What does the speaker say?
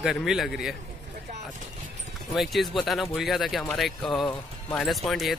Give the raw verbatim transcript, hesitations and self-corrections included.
गर्मी लग रही है। मैं एक चीज़ बताना भूल गया था कि हमारा एक माइनस पॉइंट ये।